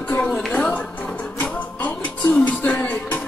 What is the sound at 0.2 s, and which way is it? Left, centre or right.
Speech, centre.